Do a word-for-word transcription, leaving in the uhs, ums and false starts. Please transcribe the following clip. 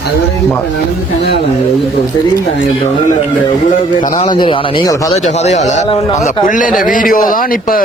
கனாலும் சரி, ஆனா நீங்கள் கதைச்ச கதையால அந்த பிள்ளைங்க வீடியோ தான் இப்ப.